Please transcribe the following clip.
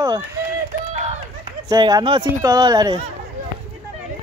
Se ganó $5.